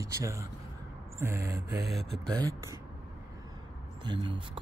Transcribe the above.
There at the back. Then we've